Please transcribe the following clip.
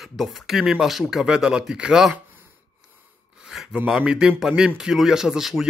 דופקים עם משהו כבד על התקרה ומעמידים פנים כאילו יש איזשהו.